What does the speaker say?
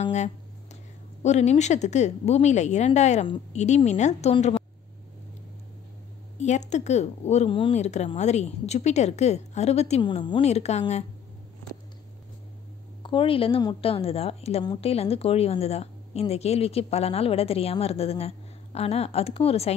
ஒரு நிமிஷத்துக்கு பூமியில் 2000 இடிமின்னல் தோன்றுமா. எர்த்துக்கு ஒரு மூணு இருக்கிற மாதிரி ஜூபிட்டருக்கு 63 மூணு இருக்காங்க. கோழியிலேருந்து முட்டை வந்ததா இல்லை முட்டையிலேருந்து கோழி வந்ததா? இந்த கேள்விக்கு பல நாள் விட தெரியாமல் இருந்ததுங்க. ஆனால் அதுக்கும் ஒரு.